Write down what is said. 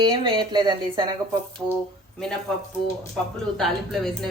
ఏం వేయట్లేదండి. శనగపప్పు, మినపప్పు, పప్పులు తాలింపులో వేసిన.